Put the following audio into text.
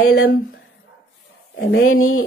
عالم أماني.